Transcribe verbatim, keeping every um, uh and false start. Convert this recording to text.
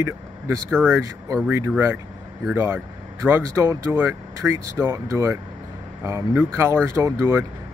Discourage or redirect your dog. Drugs don't do it. Treats don't do it. Um, new collars don't do it.